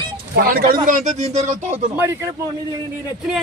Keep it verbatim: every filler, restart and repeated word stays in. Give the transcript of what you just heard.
దానికి అడుగురా అంటే దీని దగ్గర తాగుతున్నావు. మరి ఇక్కడ నీ నీ నెత్తిన.